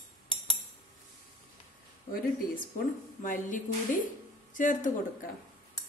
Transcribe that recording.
1 teaspoon മല്ലി കൂടി ചേർത്ത് കൊടുക്കാം.